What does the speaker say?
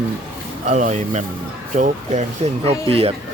อร่อยแหม่มโจ๊กแกงเส้นข้าวเปียก